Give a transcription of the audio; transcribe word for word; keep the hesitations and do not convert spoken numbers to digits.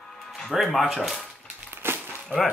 Very matcha. Okay.